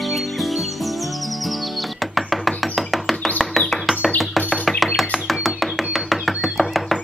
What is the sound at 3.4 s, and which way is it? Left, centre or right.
Bird, centre.